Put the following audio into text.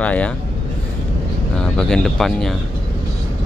Ya. Nah, bagian depannya.